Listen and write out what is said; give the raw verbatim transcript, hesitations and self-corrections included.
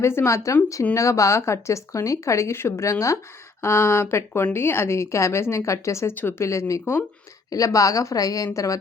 Cabbage మాత్రం చిన్నగా బాగా కట్ చేసుకొని కడిగి శుభ్రంగా పెట్టుకోండి. అది క్యాబేజ్ నేను కట్ చేసేది చూపించలేదు మీకు. ఇలా బాగా ఫ్రై అయిన తర్వాత.